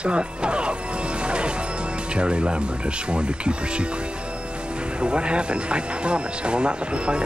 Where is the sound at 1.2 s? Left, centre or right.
Right.